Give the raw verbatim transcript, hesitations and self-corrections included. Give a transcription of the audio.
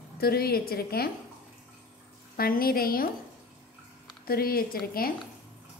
துருவி வச்சுருக்கேன். பன்னீரையும் துருவி வச்சுருக்கேன்.